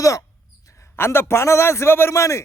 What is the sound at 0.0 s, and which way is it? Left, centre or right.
Speech, left.